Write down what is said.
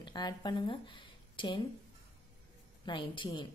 Add பண்ணுங்க, 10, 19.